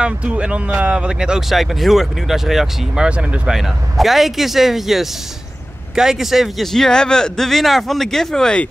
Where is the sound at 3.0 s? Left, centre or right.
Centre.